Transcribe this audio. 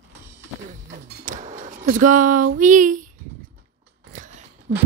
Let's go. Wee.